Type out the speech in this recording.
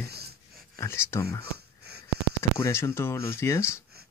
Al estómago. Esta curación todos los días.